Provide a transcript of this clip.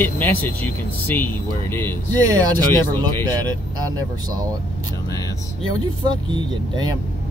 Message, you can see where it is. Yeah, I just never looked at it. I never saw it. Dumbass. Yeah, would you fuck you, you damn.